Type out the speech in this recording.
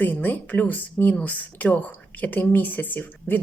Плюс-мінус 3-5 місяців від.